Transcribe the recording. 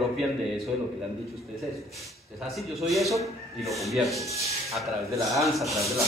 Apropian de eso, de lo que le han dicho ustedes eso. Entonces, así yo soy eso y lo convierto a través de la danza, a través de la